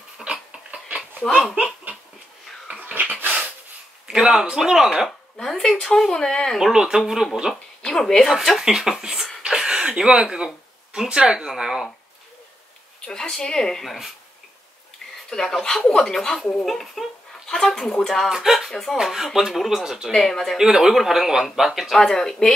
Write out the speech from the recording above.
와우. 그 다음 손으로 하나요? 난생 처음 보는. 뭘로? 도구로 뭐죠? 이걸 왜 샀죠? 이거는 그거 분칠할 때잖아요. 저 사실 네. 저도 약간 화고거든요, 화고. 화장품 고자여서. 뭔지 모르고 사셨죠? 이거? 네, 맞아요. 이거 근데 얼굴 바르는 거 맞겠죠? 맞아요.